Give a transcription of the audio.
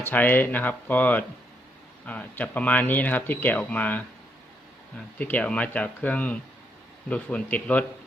ใช้นะครับก็ จะประมาณนี้นะครับที่แกะออกมาจากเครื่อง ดูดฝุ่นติดรถ